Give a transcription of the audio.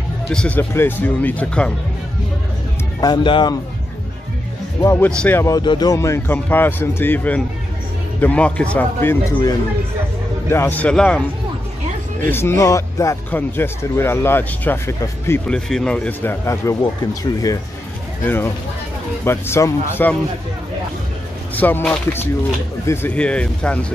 This is the place you'll need to come. And what I would say about Dodoma in comparison to even the markets I've been to in Dar es Salaam, it's not that congested with a large traffic of people, if you notice that as we're walking through here, you know. But some markets you visit here in Tanzania.